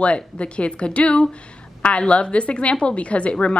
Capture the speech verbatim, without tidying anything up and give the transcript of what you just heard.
What the kids could do. I love this example because it reminds